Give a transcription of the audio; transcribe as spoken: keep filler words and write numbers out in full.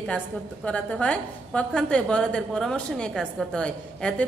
কাজ করাতে হয়, পক্ষান্তরে বড়দের পরামর্শ নিয়ে কাজ করতে হয়। এতে।